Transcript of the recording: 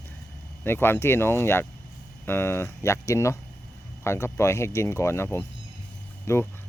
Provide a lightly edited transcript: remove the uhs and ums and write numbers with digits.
ในความที่น้องอยากกินเนาะ ควานก็ปล่อยให้กินก่อนนะผม ดู